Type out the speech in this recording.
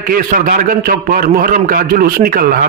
के सरदारगंज चौक पर मुहर्रम का जुलूस निकल रहा।